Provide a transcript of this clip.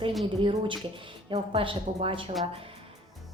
Сильні дві ручки. Я вперше побачила.